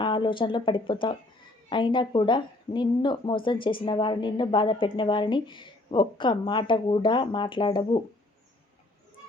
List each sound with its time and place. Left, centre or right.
0.0 s speech: centre